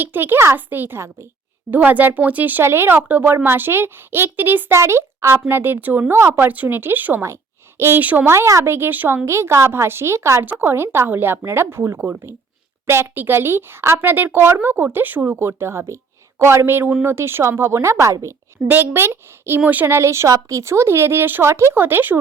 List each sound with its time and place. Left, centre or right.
0.0 s speech: right
1.7 s speech: right
4.8 s speech: right
8.0 s speech: right
8.3 s speech: right
9.2 s speech: right
10.4 s speech: right
11.9 s speech: right
12.8 s speech: right
18.7 s speech: right
19.6 s speech: right
19.9 s speech: right